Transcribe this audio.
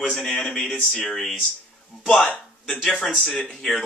Was an animated series, but the difference here, the